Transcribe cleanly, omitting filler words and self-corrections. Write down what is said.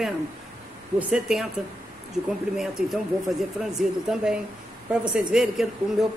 Por 70 de comprimento, então vou fazer franzido também. Para vocês verem que o meu